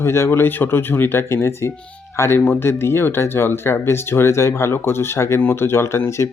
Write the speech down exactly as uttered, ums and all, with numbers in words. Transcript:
হয়ে যায় বলে এই ছোটো ঝুড়িটা কিনেছি। হাঁড়ির মধ্যে দিয়ে ওটা জলটা বেশ ঝরে যায় ভালো, কচুর শাকের মতো জলটা নিচে।